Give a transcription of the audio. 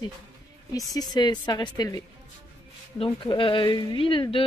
Ici, ça reste élevé. Donc, huile de